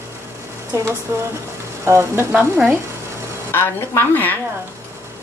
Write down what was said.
Tablespoon of nước mắm, right? À, nước mắm hả? Yeah.